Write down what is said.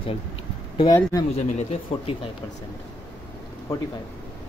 12th में मुझे मिले थे 45%, 45।